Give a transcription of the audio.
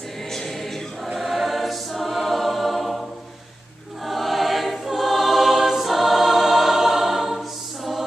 Save her soul. Life flows on.